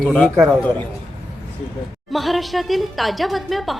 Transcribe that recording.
हे करावं जरा. महाराष्ट्रातील ताज्या बातम्या.